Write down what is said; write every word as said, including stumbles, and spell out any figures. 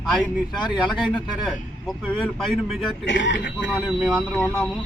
ఆయన్ని ఈసారి ఎలాగైనా సరే ముప్పై వేలు పైన మెజార్టీ గెలిపించుకుందామని మేమందరం ఉన్నాము.